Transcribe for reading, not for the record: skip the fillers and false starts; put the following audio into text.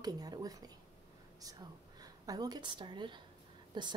Looking at it with me. So I will get started. The